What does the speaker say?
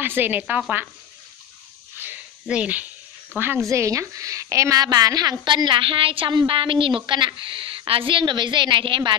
Dề này to quá. Dề này, có hàng dề nhá. Em bán hàng cân là 230.000 một cân ạ. Riêng đối với dề này thì em bán